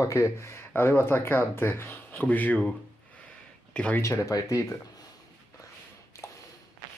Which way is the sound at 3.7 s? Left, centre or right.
Centre.